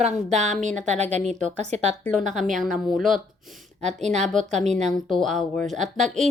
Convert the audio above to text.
Dami na talaga nito kasi tatlo na kami ang namulot. At inabot kami ng 2 hours. At nag